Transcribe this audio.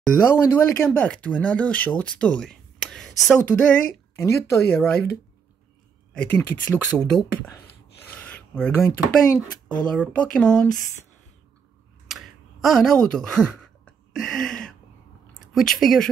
Hello and welcome back to another short story. So today, a new toy arrived. I think it looks so dope. We're going to paint all our Pokemons. Ah, Naruto. Which figure should